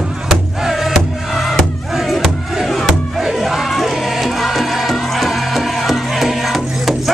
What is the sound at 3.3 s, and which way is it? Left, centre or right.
Music, centre.